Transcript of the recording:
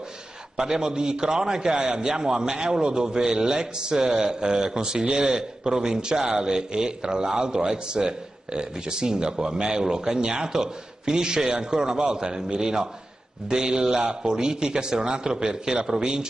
Parliamo di cronaca e andiamo a Meolo, dove l'ex consigliere provinciale e tra l'altro ex vice sindaco a Meolo Cagnato finisce ancora una volta nel mirino della politica, se non altro perché la provincia